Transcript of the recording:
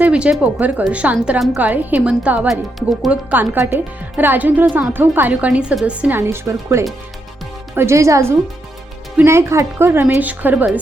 विजय पोखरकर, शांताराम काळे, हेमंत आवारे, गोकुळ कानकाटे, राजेंद्र जाधव, कार्यकारिणी सदस्य ज्ञानेश्वर खुळे, अजय जाजू, विनायक घाटकर, रमेश खरबल.